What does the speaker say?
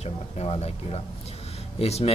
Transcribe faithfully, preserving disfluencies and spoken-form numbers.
चमकने वाला कीड़ा। इसमें।